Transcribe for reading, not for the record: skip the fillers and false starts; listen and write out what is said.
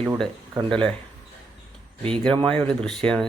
കണ്ടല്ലേ, ഭീകരമായ ഒരു ദൃശ്യമാണ്.